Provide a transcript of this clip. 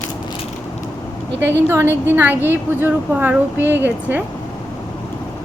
এটা কিন্তু অনেক দিন আগেই পুজোর উপহারও পেয়ে গেছে।